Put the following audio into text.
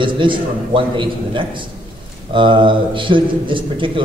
Business from one day to the next. Should this particular